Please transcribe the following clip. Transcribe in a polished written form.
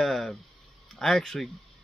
I actually